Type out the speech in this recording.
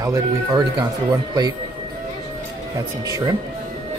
Salad. We've already gone through one plate. Got some shrimp.